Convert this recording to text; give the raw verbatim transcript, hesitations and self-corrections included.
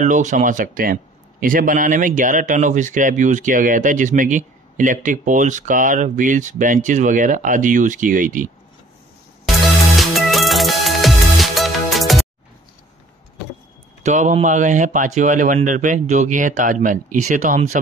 लोग समा सकते हैं। इसे बनाने में ग्यारह ton of scrap use किया गया था, जिसमें कि electric poles, car wheels, benches वगैरह आदि यूज़ की गई थी। तो अब हम आ गए हैं पांचवें वाले वंडर पे, जो कि है ताजमहल। इसे तो हम सब।